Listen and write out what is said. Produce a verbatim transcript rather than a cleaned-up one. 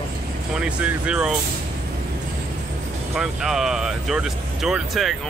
twenty-six zero. Uh, Georgia, Georgia Tech.